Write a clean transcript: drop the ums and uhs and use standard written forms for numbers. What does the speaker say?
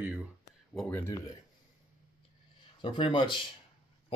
You what we're going to do today. So pretty much.